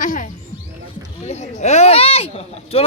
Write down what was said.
এই।